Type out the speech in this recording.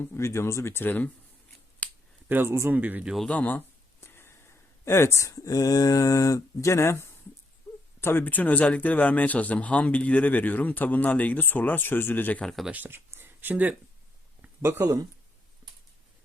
Videomuzu bitirelim. Biraz uzun bir video oldu ama. Evet. Gene tabii bütün özellikleri vermeye çalıştım. Ham bilgileri veriyorum. Tabii bunlarla ilgili sorular çözülecek arkadaşlar. Şimdi bakalım.